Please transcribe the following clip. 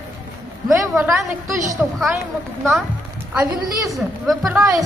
Ми вареник той штовхаємо до дна, а він лізе, випирає.